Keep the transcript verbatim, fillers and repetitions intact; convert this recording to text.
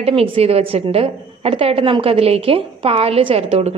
Mix ചെയ്ത് വെച്ചിട്ടുണ്ട്. അടുത്തായിട്ട് നമുക്കതിലേക്ക് പാല് ചേർത്ത് കൊടുക്കണം.